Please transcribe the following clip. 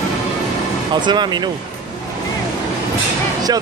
好吃吗，麋鹿？秀。